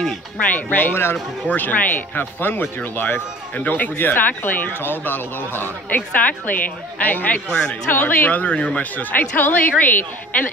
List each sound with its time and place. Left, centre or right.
0.4 s speech: left
1.5 s speech: left
7.4 s speech: centre
7.9 s a woman's voice: left